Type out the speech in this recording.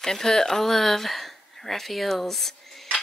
And put all of Raphael's